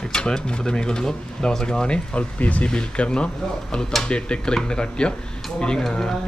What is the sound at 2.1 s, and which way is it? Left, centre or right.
Speech, left.